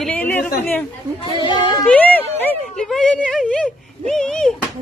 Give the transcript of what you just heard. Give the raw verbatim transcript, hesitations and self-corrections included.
Ili ili ra niya. Eh, ay, libayan niya. Ay, eh, eh.